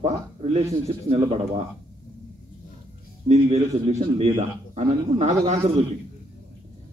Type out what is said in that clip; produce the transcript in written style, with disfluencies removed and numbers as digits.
Relationships నిలబడవా, దీనికి వేరే solution లేదా అని అనుకుని నాకు ఒక ఆన్సర్ దొరికింది.